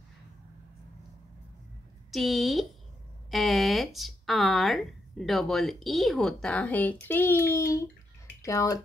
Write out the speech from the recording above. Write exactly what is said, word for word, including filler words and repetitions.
T H R double E होता है three. क्या होता?